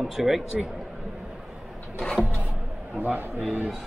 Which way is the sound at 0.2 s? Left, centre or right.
Centre.